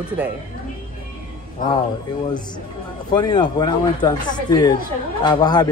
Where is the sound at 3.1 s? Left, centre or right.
Centre.